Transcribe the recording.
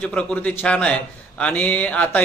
प्रकृती छान आहे आणि आता.